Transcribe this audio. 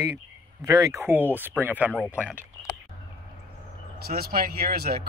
Very cool spring ephemeral plant. So this plant here is a